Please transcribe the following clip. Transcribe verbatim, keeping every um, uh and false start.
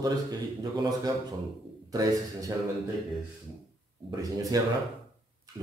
Autores que yo conozca son tres esencialmente, que es Briceño Sierra,